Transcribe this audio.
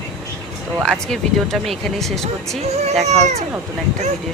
তো আজকের ভিডিওটা আমি এখানেই শেষ করছি। দেখা হচ্ছে নতুন একটা ভিডিও।